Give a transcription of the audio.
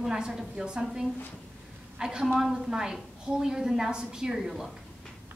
When I start to feel something, I come on with my holier-than-thou superior look.